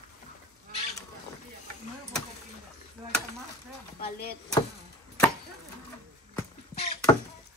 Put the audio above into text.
Palit.